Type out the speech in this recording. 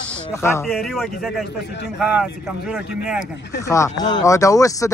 یو ښه تیاري وه کی ځکه چې تاسو ټیم ښه کمزوری ټیم نه یې کنه. ښه، او دا اوس.